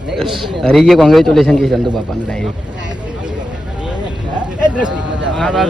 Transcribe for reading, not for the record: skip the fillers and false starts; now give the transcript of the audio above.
હરી ગયો. કોંગ્રેચ્યુલેશન કે ચંદુ બાપાને ડાયરેક્ટ.